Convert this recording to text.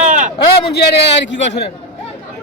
হ্যাঁ মুন্সি, আর কি করে শোনেন।